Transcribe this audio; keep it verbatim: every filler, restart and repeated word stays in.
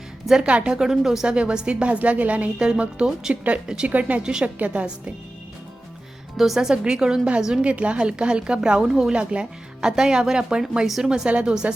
जर काठाकडून डोसा व्यवस्थित भाजला गेला नाही तर मग तो चिकट चिकटण्याची शक्यता असते. डोसा सगळीकडून भाजून घेतला, हलका हलका ब्राऊन होऊ लागलाय. आता यावर आपण मैसूर मसाला डोसा.